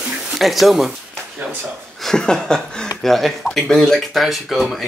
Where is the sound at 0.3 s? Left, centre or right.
Centre.